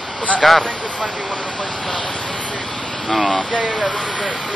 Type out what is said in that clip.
Oscar. I think this might be one of the places that I want to go to. I don't know. Yeah, this is it.